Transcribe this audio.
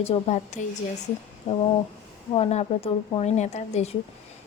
જો ભાત થઈ જશે, હવે ઓને આપણે થોડું પાણી નેતાડી દઈશું.